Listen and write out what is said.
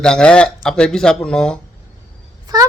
அப்போ எப்படி சாப்பிடணும்?